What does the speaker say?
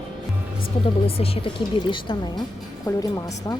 Сподобалися ще такі білі штани в кольорі масла.